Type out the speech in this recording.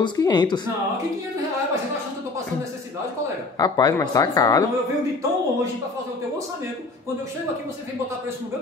Uns 500. Não, aqui R$ 500, mas você tá achando que eu tô passando necessidade, colega? Rapaz, mas tá caro. Não, eu venho de tão longe pra fazer o teu orçamento. Quando eu chego aqui, você vem botar preço no meu.